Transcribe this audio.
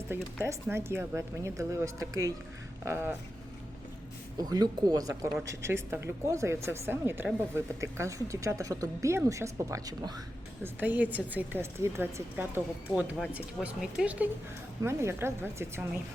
Здаю тест на діабет. Мені дали ось такий глюкоза, коротше, чиста глюкоза, і це все мені треба випити. Кажуть дівчата, що то бє, ну зараз побачимо. Здається, цей тест від 25 по 28 тиждень. У мене якраз 27-й.